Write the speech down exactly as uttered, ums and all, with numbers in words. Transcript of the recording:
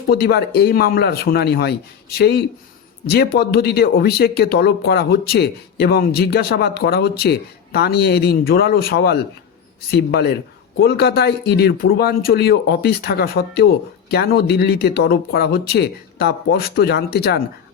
বৃহস্পতিবার এই মামলার শুনানি হয়। সেই যে পদ্ধতিতে অভিষেককে তলব করা হচ্ছে এবং জিজ্ঞাসাবাদ করা হচ্ছে, তা নিয়ে এদিন জোরালো সওয়াল সিব্বালের। কলকাতায় ইডির পূর্বাঞ্চলীয় অফিস থাকা সত্ত্বেও কেন দিল্লিতে তলব করা হচ্ছে, তা স্পষ্ট জানতে চান।